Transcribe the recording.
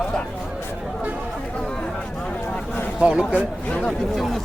Sog'liq kerak.